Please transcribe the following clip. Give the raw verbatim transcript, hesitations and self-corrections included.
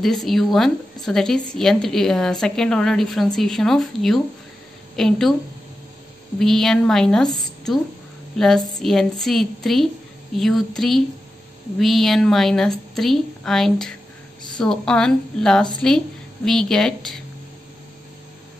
This u one, so that is nth uh, second order differentiation of u into vn minus two plus N C three u three vn minus three and so on. Lastly we get.